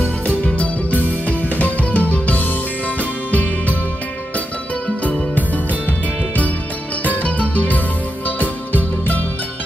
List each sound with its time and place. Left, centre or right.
0.5 s music: left
5.9 s music: left